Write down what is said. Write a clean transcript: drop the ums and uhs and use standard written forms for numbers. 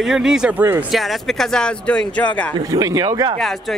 Your knees are bruised. Yeah, that's because I was doing yoga. You're doing yoga? Yeah, I was doing